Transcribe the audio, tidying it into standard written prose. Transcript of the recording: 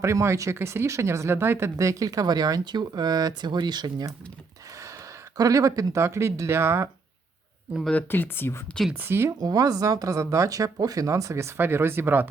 Приймаючи якесь рішення, розглядайте декілька варіантів цього рішення. Королева Пентаклей для тільців. Тільці, у вас завтра задача по фінансовій сфері розібрати.